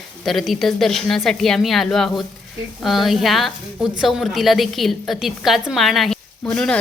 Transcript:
तर तिथंच दर्शनासाठी आम्ही आलो आहोत. ह्या उत्सव मूर्तीला देखील तितकाच मान आहे, म्हणूनच.